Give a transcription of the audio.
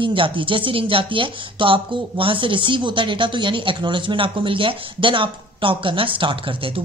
Ring जाती है, जैसी रिंग जाती है तो आपको वहां से रिसीव होता है डेटा, तो यानी एक्नॉलेजमेंट आपको मिल गया है। Then आप टॉक करना स्टार्ट करते हैं। तो।